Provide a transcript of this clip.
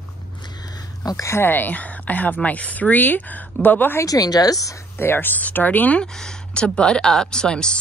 Okay, I have my 3 Bobo hydrangeas. They are starting to bud up, so I'm